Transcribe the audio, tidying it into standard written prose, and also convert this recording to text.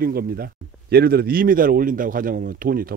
겁니다. 예를 들어서 2m를 올린다고 가정하면 돈이 더.